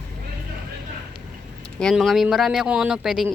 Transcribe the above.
Yan mga mi, marami akong ano pwedeng.